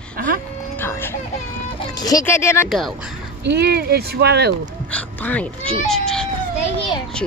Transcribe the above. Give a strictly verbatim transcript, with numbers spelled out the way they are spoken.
Uh-huh. Gosh. Kick I did not go. Eat it and swallow. Fine. Jeez. Stay here.